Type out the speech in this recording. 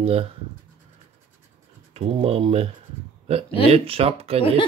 Tu mamy. Nie czapka, nie.